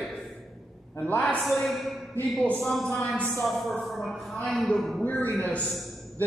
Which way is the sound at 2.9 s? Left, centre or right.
Left.